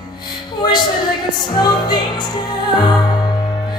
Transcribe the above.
Wish that I could slow things down.